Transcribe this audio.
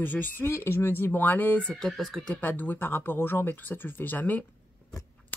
Je suis et je me dis, bon allez, c'est peut-être parce que t'es pas douée par rapport aux jambes et tout ça, tu le fais jamais.